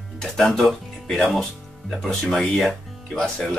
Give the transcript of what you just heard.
Mientras tanto, esperamos la próxima guía que va a ser la